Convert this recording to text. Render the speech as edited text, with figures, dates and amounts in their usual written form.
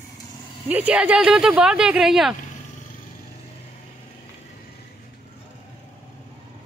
नीचे आ जल्दी, मैं तो बाहर देख रही हूँ।